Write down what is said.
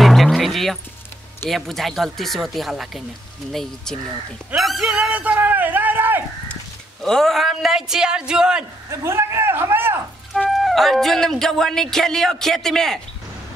देख लिया ये बुझाई गलती से होती हल्ला कहने नहीं चिन्ह होती। रे की रे तोरा रे रे रे। ओ हम नहीं छी अर्जुन। ए भूल रे हम आयो। अर्जुन गवा नहीं खेलियो खेत में।